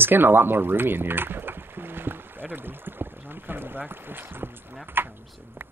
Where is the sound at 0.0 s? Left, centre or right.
Right.